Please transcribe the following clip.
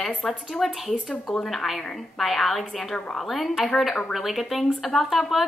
Let's do A Taste of Golden Iron by Alexandra Rowland. I heard really good things about that book.